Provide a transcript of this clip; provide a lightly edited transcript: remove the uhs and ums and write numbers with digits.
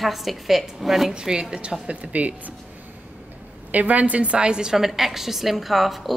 Fantastic fit running through the top of the boot. It runs in sizes from an extra slim calf all